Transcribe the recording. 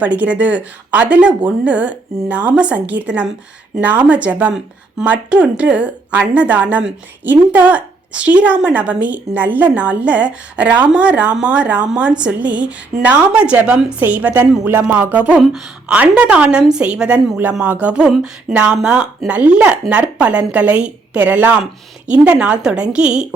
படுகிறது. அதில் ஒன்று நாம சங்கீர்த்தனம், நாம ஜபம், மற்றொன்று அன்னதானம். இந்த ஸ்ரீராம நவமி நல்ல நாளில் ராமா ராமா ராமான்னு சொல்லி நாம ஜபம் செய்வதன் மூலமாகவும் அன்னதானம் செய்வதன் மூலமாகவும் நாம நல்ல நற்பலன்களை பெறலாம். இந்த நாள் தொடங்கி.